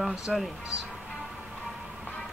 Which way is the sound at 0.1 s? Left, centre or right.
Centre.